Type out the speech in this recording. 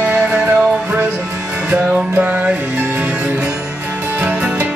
In old prison down by evening.